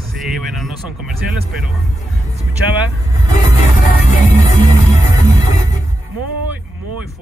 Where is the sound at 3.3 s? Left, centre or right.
Centre.